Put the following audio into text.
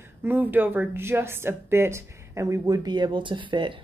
Moved over just a bit and we would be able to fit